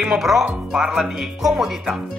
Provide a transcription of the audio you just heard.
Primo pro parla di comodità.